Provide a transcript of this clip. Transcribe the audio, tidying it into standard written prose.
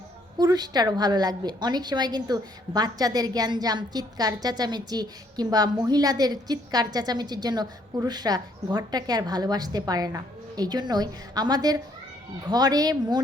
পুরুষটারও ভালো লাগবে। অনেক সময় কিন্তু বাচ্চাদের গ্যাঞ্জাম, চিৎকার চেঁচামেচি কিংবা মহিলাদের চিৎকার চেঁচামেচির জন্য পুরুষরা ঘরটাকে আর ভালোবাসতে পারে না। এই জন্যই আমাদের ঘরে মন।